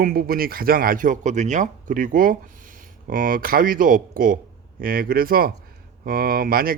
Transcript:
부분이 가장 아쉬웠거든요. 그리고 가위도 없고, 예, 그래서 만약.